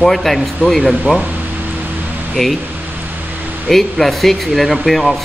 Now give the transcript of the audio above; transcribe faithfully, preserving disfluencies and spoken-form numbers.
four times two, ilan po? eight. eight plus six, ilan na po yung